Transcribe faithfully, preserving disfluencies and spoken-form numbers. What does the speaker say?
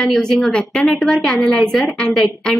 Using a vector network analyzer and, the, and